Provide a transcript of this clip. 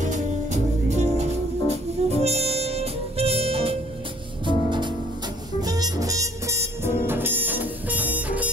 (no speech)